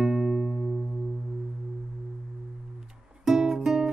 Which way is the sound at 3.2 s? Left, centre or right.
Centre.